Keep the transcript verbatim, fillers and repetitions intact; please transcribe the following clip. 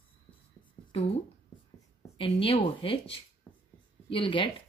two N A O H, you'll get.